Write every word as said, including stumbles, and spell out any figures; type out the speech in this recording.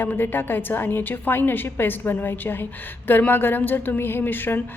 यामध्ये टाकायचं आणि याची फाईन अशी पेस्ट बनवायची आहे. गरमागरम जर तुम्ही हे मिश्रण.